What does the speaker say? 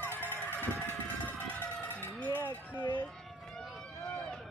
Yeah, kid.